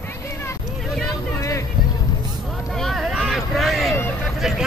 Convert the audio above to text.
Máš projít!